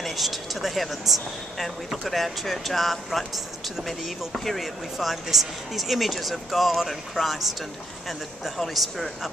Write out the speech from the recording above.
Vanished to the heavens. And we look at our church art right to the medieval period, we find these images of God and Christ and the Holy Spirit up.